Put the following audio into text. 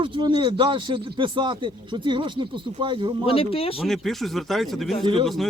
Можуть вони далі писати, що ці гроші не поступають в громаду? Вони пишуть. Вони пишуть, звертаються до Вінницької Серйозно? обласної.